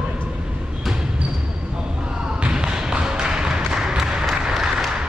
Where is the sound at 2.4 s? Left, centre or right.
Right.